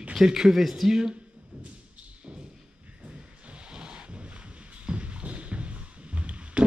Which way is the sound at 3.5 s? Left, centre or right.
Right.